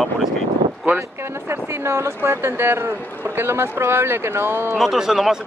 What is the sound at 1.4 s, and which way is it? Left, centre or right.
Speech, right.